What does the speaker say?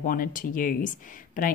Wanted to use, but I